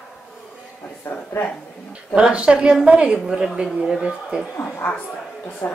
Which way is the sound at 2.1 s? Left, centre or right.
Centre.